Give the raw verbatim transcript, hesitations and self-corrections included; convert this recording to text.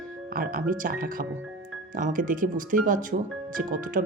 আর আমি চাটা খাবো। আমাকে দেখে বুঝতেই পারছো যে কতটা।